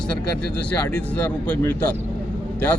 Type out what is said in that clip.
सरकारचे जसे 2500 रुपये मिळतात, त्याच.